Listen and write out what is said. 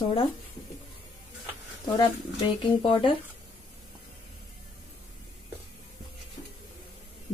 थोड़ा थोड़ा baking powder.